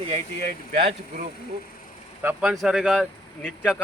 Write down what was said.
88 batch group తప్పనిసరిగా నిత్య.